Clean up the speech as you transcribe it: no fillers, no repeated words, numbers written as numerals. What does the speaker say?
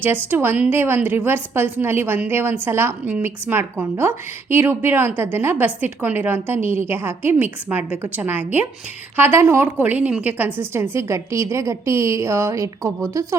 Just ಒಂದೇ ಒಂದು reverse ಪಲ್ಸ್ನಲ್ಲಿ ಒಂದೇ ಒಂದು ಸಲ ಮಿಕ್ಸ್ ಮಾಡಿಕೊಂಡು ಈ ರುಬ್ಬಿರೋ ಅಂಥದ್ದನ್ನು ಬಸ್ತಿಟ್ಕೊಂಡಿರೋ ಅಂಥ ನೀರಿಗೆ ಹಾಕಿ ಮಿಕ್ಸ್ ಮಾಡಬೇಕು ಚೆನ್ನಾಗಿ. ಹದ ನೋಡ್ಕೊಳ್ಳಿ, ನಿಮಗೆ ಕನ್ಸಿಸ್ಟೆನ್ಸಿ ಗಟ್ಟಿ ಇದ್ದರೆ ಗಟ್ಟಿ ಇಟ್ಕೋಬೋದು.